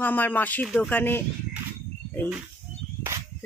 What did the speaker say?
আমার মাসির দোকানে এই।